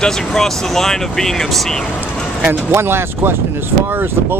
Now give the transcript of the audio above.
Doesn't cross the line of being obscene. And one last question, as far as the